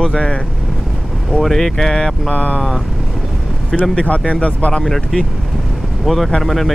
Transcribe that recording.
हैं और एक है अपना फिल्म दिखाते हैं 10-12 मिनट की, वो तो खैर मैंने।